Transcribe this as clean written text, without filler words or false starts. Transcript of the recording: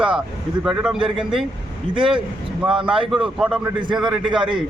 ఇది పెట్టడం జరిగింది. ఇదే మా నాయకుడు కోటంరెడ్డి శ్రీధర్ రెడ్డి గారి.